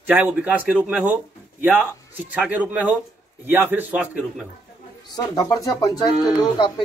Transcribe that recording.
चाहे वो विकास के रूप में हो या शिक्षा के रूप में हो या फिर स्वास्थ्य के रूप में हो। सर, ढपरछिया पंचायत के लोग आप पे।